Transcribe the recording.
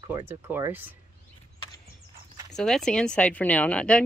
Cords, of course. So that's the inside for now. Not done.